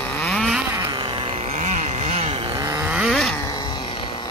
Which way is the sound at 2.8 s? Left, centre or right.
Centre.